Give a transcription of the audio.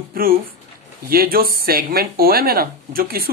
proof ये जो segment OM है ना, जो किस